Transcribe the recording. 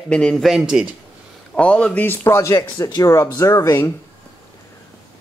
Been invented. All of these projects that you're observing.